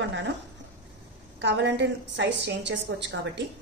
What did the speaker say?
కొన్నాను, కావాలంటే size change చేసుకోవచ్చు కాబట్టి.